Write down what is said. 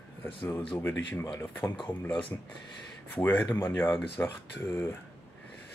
Also so werde ich ihn mal davonkommen lassen. Vorher hätte man ja gesagt,